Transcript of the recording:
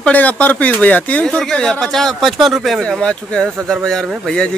पड़ेगा पर पीस भैया, 300 रुपये भैया, 50-55 रुपये में। हम आ चुके हैं सदर बाजार में भैया जी।